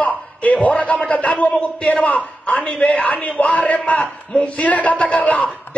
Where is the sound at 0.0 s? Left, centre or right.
Left.